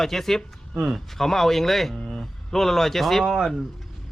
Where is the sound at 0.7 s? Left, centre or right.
Centre.